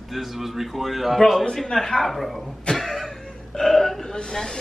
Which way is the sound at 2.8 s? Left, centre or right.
Centre.